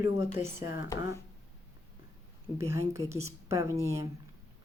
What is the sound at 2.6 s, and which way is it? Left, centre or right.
Speech, centre.